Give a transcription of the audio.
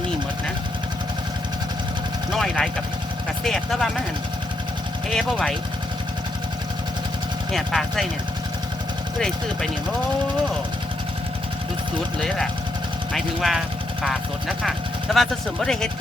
นี่หมดนะ น้อยหลายกับกระแซบแต่ว่ามันหั่น เทบ่ไหว เนี่ยปลาไส้เนี่ย ผู้ใดซื้อไปเนี่ยโอ้ สุดๆเลยล่ะ หมายถึงว่าปลาสดนะคะแต่ว่าจะเสริมบ่ได้เฮ็ด